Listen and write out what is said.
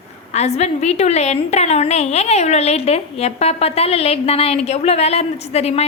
Husband வீட்டு உள்ள என்ட்ரான உடனே, ஏங்க இவ்வளோ லேட்டு, எப்போ பார்த்தாலும் லேட் தானே, எனக்கு எவ்வளோ வேலை இருந்துச்சு தெரியுமா?